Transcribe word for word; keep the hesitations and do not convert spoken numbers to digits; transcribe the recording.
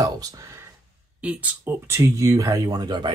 It's up to you how you want to go about it.